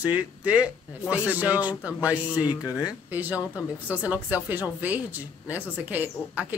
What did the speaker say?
Você ter uma feijão semente também, mais seca, né? Feijão também. Se você não quiser o feijão verde, né? Se você quer aquele